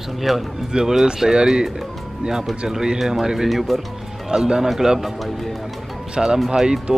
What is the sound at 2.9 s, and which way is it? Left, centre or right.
Speech, centre.